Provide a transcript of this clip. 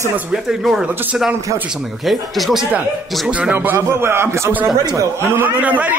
Listen, we have to ignore her. Let's just sit down on the couch or something, okay? Just go sit down. Just go sit down. No, but I'm ready though. No. I'm ready.